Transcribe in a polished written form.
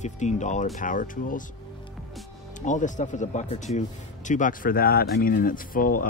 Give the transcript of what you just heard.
$15 power tools. All this stuff was a buck or two, $2 for that. I mean, and it's full